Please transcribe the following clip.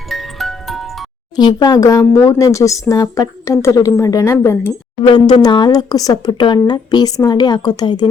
ಇವಾಗ ಮೂರನೇ ಜ್ಯೂಸ್ನ ಪಟ್ ಅಂತ ರೆಡಿ ಮಾಡೋಣ ಬನ್ನಿ. ಒಂದು 4 ಸಪೋಟ ಹಣ್ಣನ್ನ ಪೀಸ್ ಮಾಡಿ ಹಾಕೋತಾ ಇದ್ದೀನಿ.